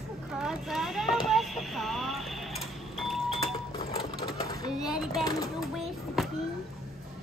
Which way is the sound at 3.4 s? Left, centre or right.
Centre.